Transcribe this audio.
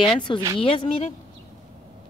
Vean sus guías, miren.